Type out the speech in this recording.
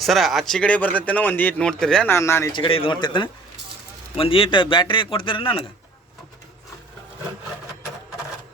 ಸರ, ಆಚೆ ಕಡೆ ಬರ್ತೈತೇನೋ ಒಂದು ಈಟ್ ನೋಡ್ತೀರಿ. ನಾನು ಈಚೆ ಕಡೆ ಇದು ನೋಡ್ತಿರ್ತೇನೆ. ಒಂದು ಈಟ್ ಬ್ಯಾಟ್ರಿ ಕೊಡ್ತೀರ ನನಗೆ?